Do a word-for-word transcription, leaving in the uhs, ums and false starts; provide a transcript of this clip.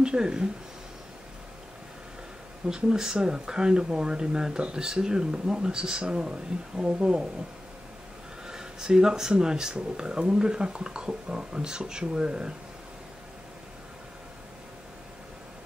You, I was going to say I've kind of already made that decision, but not necessarily, although, see, that's a nice little bit. I wonder if I could cut that in such a way.